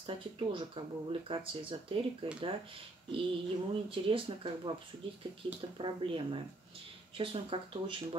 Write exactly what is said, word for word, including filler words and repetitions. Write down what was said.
Кстати, тоже как бы увлекаться эзотерикой, да, и ему интересно как бы обсудить какие-то проблемы. Сейчас он как-то очень